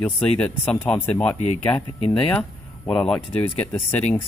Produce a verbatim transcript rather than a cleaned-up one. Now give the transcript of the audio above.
You'll see that sometimes there might be a gap in there. What I like to do is get the settings.